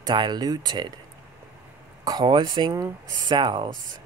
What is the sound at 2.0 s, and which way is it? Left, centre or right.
Speech, right.